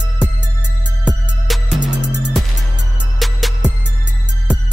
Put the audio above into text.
(no speech)